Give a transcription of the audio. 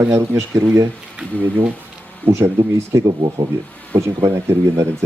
Również kieruję w imieniu Urzędu Miejskiego w Łochowie. Podziękowania kieruję na ręce